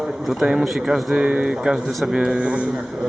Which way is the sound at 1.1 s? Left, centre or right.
Centre.